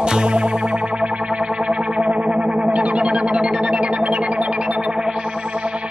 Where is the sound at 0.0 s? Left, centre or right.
Right.